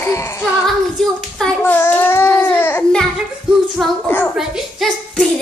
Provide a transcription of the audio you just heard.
As long as you fight, it doesn't matter who's wrong or right. Just beat